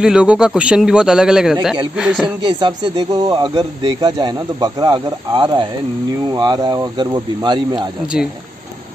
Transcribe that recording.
लोगों का क्वेश्चन भी बहुत अलग अलग रहता है। कैलकुलेशन के हिसाब से देखो, अगर देखा जाए ना तो बकरा अगर आ रहा है, न्यू आ रहा है, अगर वो बीमारी में आ जाता है।